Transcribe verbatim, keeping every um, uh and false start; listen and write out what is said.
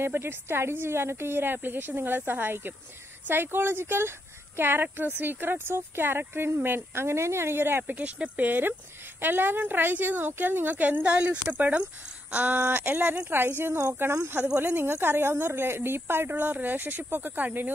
പറ്റി സ്റ്റഡി ചെയ്യാനൊക്കെ ഈ ഒരു ആപ്ലിക്കേഷൻ നിങ്ങളെ സഹായിക്കും. Psychological character, secrets of character in men, അങ്ങനെ തന്നെയാണ് ഈ ഒരു ആപ്ലിക്കേഷന്റെ പേരും. എല്ലാവരും ട്രൈ ചെയ്ത് നോക്കിയാൽ നിങ്ങൾക്ക് എന്തായാലും ഇഷ്ടപ്പെടും. എല്ലാവരും ട്രൈ ചെയ്ത് നോക്കണം. അതുപോലെ നിങ്ങൾക്കറിയാവുന്ന റിലേ ഡീപ്പായിട്ടുള്ള റിലേഷൻഷിപ്പൊക്കെ കണ്ടിന്യൂ.